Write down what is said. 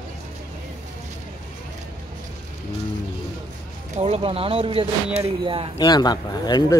உள்ள போலாம். நானும் ஒரு வீடியோ எடுத்துறேன், நீ எடுக்கிறியா? ஏன் பாப்பா ரெண்டு.